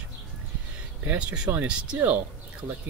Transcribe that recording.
Pastor Sean is still collecting.